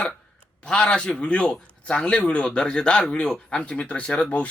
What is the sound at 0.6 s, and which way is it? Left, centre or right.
A man's voice, centre.